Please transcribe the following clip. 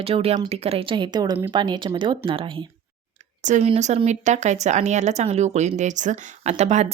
जेवढी आमटी करायची आहे तेवढं मी पाणी याच्यामध्ये ओतणार आहे. चवीनुसार मीठ टाकायचं आणि याला चांगली उकळून द्यायचं. आता भात.